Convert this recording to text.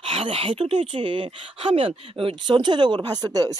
아, 네, 해도 되지 하면 전체적으로 봤을 때.